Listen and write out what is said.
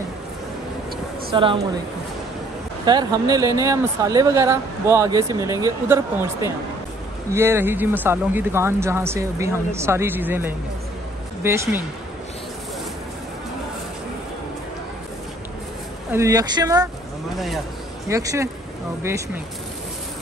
अस्सलाम वालेकुम। खैर हमने लेने हैं मसाले वगैरह, वो आगे से मिलेंगे, उधर पहुंचते हैं। ये रही जी मसालों की दुकान जहां से अभी हम सारी चीज़ें लेंगे। बेशमी यक्षमा यक्ष बेशमी।